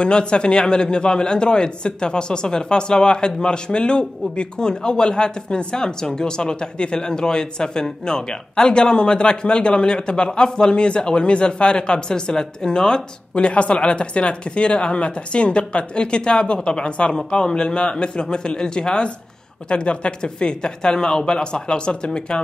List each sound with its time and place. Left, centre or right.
0.0 s speech: left